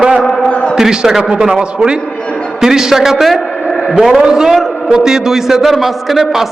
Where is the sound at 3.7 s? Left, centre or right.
Centre.